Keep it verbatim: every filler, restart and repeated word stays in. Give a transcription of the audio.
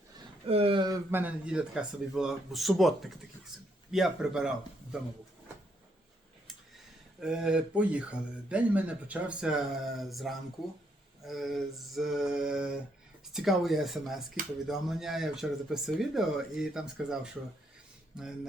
Е, в мене неділя така собі була, був суботник такий собі. Я прибирав, вдома був. Е, поїхали. День в мене почався зранку е, з, з цікавої смс-ки, повідомлення. Я вчора записав відео і там сказав, що е,